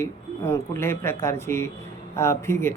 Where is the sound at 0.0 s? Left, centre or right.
Centre.